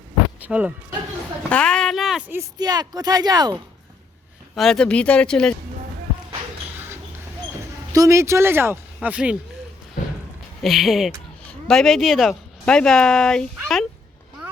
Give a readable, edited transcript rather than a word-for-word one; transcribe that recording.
চলো। আয় আনাস, ইস্তিয়াক, কোথায় যাও? আরে তো ভিতরে চলে, তুমি চলে যাও আফরিন। বাই বাই দিয়ে দাও, বাই বাই।